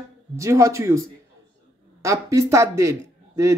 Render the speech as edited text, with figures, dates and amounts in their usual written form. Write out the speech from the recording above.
de Hot Wheels. A pista dele.